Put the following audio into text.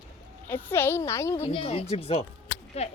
SA9부터. 인증서. 그러니까.